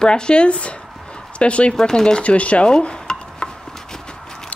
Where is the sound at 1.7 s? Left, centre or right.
Centre.